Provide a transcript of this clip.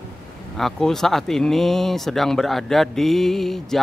Aku saat ini sedang berada di